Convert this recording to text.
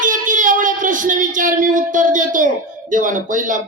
येतील एवढे प्रश्न विचार, मी उत्तर देतो. देवानं पहिला.